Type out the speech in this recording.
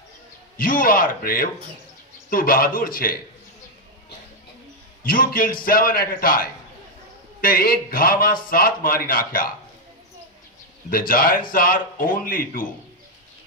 You are brave. તું બહાદુર છે. You killed seven at a time. તે એક ઘામાં સાત મારી નાખ્યા. The giants are only two.